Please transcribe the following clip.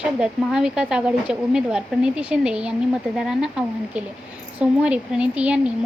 शब्दात महाविकास आघाडीच्या उमेदवार प्रणिती शिंदे यांनी मतदारांना आवाहन केले. सोमवारी प्रणिती यांनी.